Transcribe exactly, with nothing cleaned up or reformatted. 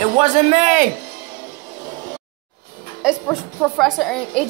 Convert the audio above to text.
It wasn't me! It's Professor.